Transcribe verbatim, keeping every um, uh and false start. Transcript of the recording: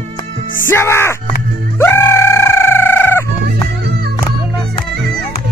स्याबा।